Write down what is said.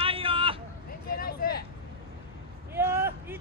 いよ。いや。